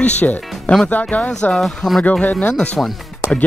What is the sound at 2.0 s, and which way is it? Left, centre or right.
Speech, left.